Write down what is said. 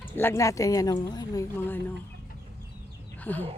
Vlog natin yan, oh. Ay, may mga ano.